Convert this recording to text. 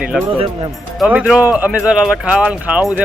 તો મિત્રો, અમે જરા ખાવાનું ખાવું છે.